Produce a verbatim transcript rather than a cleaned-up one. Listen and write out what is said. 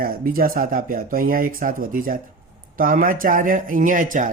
બીજા સાત આપ્યા તો અહીંયા એક સાત વધી જાત. તો આમાં ચાર, અહીંયા ચાર.